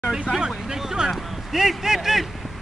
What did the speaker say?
Stay short, stay short. Deep, deep, deep.